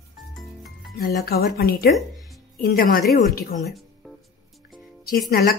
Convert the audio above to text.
நல்லா கவர் பண்ணிவிட்டு இந்த மாதிரி உருட்டிக்கோங்க. சீஸ் நல்லா